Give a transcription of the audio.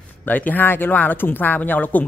Đấy, thì hai cái loa nó trùng pha với nhau, nó cùng.